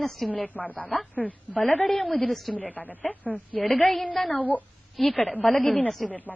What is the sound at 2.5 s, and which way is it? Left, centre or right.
Speech, left.